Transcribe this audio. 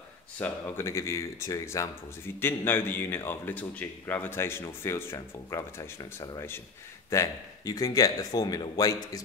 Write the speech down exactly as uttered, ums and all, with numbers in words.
So I'm going to give you two examples. If you didn't know the unit of little g, gravitational field strength or gravitational acceleration, then you can get the formula weight is